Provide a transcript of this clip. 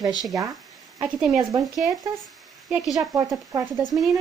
Vai chegar. Aqui tem minhas banquetas. E aqui já a porta pro quarto das meninas.